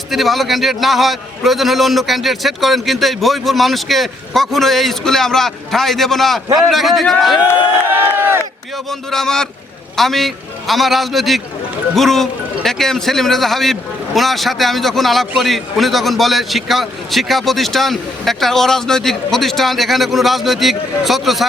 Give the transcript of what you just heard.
তিনি ভালো ক্যান্ডিডেট না হয়, প্রয়োজন হলে অন্য ক্যান্ডিডেট সেট করেন, কিন্তু এই ভৈপুর মানুষকে কখনো এই স্কুলে আমরা ঠাঁই দেব না। আপনাকে দিতে পারেন। প্রিয় বন্ধুরা আমার, আমি আমার রাজনৈতিক গুরু AKM Selim Reza Habib, ওনার সাথে আমি যখন আলাপ করি, উনি তখন বলে শিক্ষা প্রতিষ্ঠান একটা অরাজনৈতিক প্রতিষ্ঠান, এখানে কোনো রাজনৈতিক ছত্রছায়া।